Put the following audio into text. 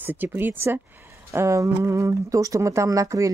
Теплица. То, что мы там накрыли.